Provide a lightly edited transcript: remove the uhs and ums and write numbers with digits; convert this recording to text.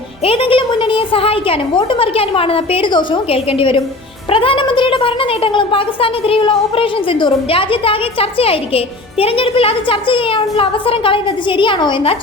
ഏതെങ്കിലും മുന്നണിയെ സഹായിക്കാനും വോട്ട് മറിക്കാനുമാണെന്ന പേരുദോഷവും കേൾക്കേണ്ടി വരും. പ്രധാനമന്ത്രിയുടെ ഭരണ നേട്ടങ്ങളും പാകിസ്ഥാനെതിരെയുള്ള ഓപ്പറേഷൻ സിന്ദൂറും രാജ്യത്താകെ ചർച്ചയായിരിക്കെ തിരഞ്ഞെടുപ്പിൽ അത് ചർച്ച ചെയ്യാനുള്ള അവസരം കളയുന്നത് ശരിയാണോ എന്ന.